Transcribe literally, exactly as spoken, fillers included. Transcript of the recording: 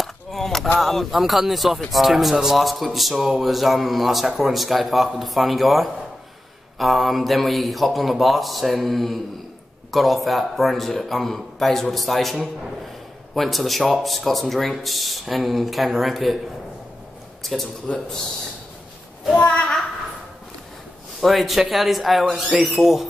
Oh my uh, I'm, I'm cutting this off, it's two minutes. So the last clip you saw was um, us at Croydon Skate Park with the funny guy. Um, then we hopped on the bus and got off at Brones, um, Bayswater Station. Went to the shops, got some drinks, and came to Rampit. Let's get some clips. Wait, check out his A O S B four.